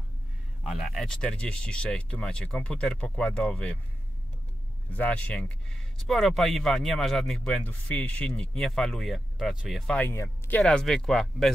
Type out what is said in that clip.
Ala E46, tu macie komputer pokładowy, zasięg, sporo paliwa, nie ma żadnych błędów, silnik nie faluje, pracuje fajnie, kiera zwykła, bez